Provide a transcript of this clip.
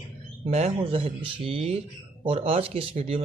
मैं हूं ज़ाहिद बशीर और आज की इस वीडियो में।